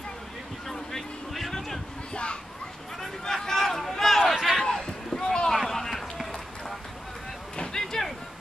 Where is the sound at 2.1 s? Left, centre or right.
Left.